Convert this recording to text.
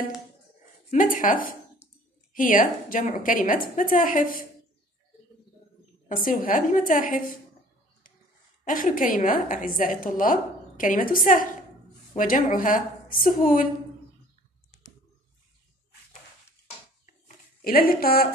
متحف هي جمع كلمة متاحف، نصلها بمتاحف. آخر كلمة أعزائي الطلاب كلمة سهل وجمعها سهول. إلى اللقاء.